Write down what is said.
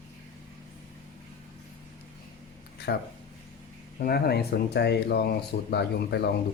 ครับ นะท่านไหนสนใจลองสูตรบ่าวยมไปลองดู